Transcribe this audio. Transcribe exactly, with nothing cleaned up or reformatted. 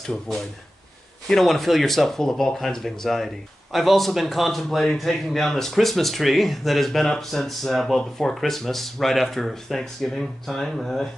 To avoid. You don't want to fill yourself full of all kinds of anxiety. I've also been contemplating taking down this Christmas tree that has been up since, uh, well, before Christmas, right after Thanksgiving time. Uh,